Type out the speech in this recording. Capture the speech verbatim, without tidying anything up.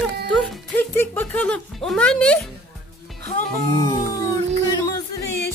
Dur tek tek bakalım. Onlar ne? Hamur. Hamur. Kırmızı ve yeşil.